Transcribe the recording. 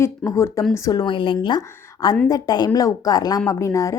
முகூர்த்தம்னு சொல்லுவோம் இல்லைங்களா, அந்த டைமில் உட்காரலாம் அப்படின்னாரு.